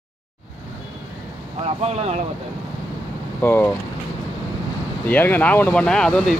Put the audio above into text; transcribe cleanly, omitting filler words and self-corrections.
அவர் அப்பாக்கெல்லாம் நல்லா பார்த்தாரு. ஓ, ஏற்கனவே நான் ஒன்று பண்ணேன், அது வந்து.